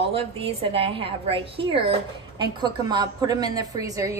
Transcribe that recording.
All of these that I have right here and cook them up, put them in the freezer.